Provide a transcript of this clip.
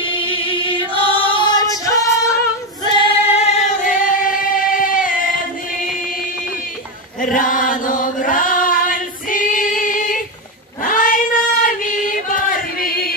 Віночок зелений, рано вранці, та й на мій барвінок.